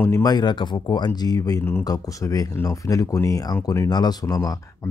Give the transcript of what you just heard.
Nin b'a yira k'a fɔ ko an jigi bɛ ninnu kan kosɛbɛ. Non, finale kɔni, an kɔni, n'Ala sɔnna ma.